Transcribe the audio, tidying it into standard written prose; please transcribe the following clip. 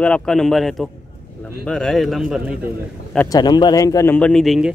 अगर आपका नंबर है तो। नंबर है, नंबर नहीं देंगे। अच्छा नंबर है इनका, नंबर नहीं देंगे।